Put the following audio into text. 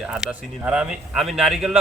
আদা চিনি। আর আমি নারিকেলটা।